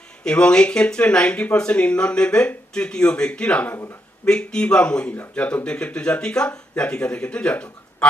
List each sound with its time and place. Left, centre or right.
0.3 s speech: centre